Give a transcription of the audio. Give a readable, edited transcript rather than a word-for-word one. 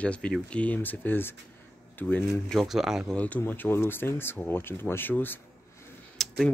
Just video games, if it's doing drugs or alcohol too much, all those things, or watching too much shows. Think.